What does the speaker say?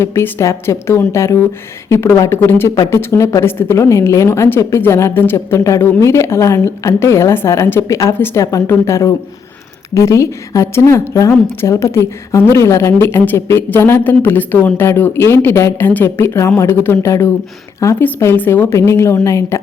చెప్పి స్టాఫ్ చెప్తూ ఉంటారు. ఇప్పుడు వాటి గురించి పట్టించుకునే పరిస్థితిలో నేను లేను అని చెప్పి జనార్దన్ చెప్తుంటాడు. మీరే అలా అంటే ఎలా సార్ అని చెప్పి ఆఫీస్ స్టాఫ్ అంటుంటారు. గిరి, అర్చన, రామ్, చలపతి అందరూ ఇలా రండి అని చెప్పి జనార్దన్ పిలుస్తూ ఉంటాడు. ఏంటి డాడ్ అని చెప్పి రామ్ అడుగుతుంటాడు. ఆఫీస్ ఫైల్స్ ఏవో పెండింగ్లో ఉన్నాయంట.